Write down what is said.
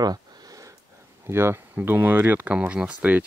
Я думаю, редко можно встретить.